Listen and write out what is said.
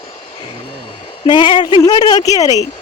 നേരെ ഇങ്ങോട്ട് നോക്കി പറയും.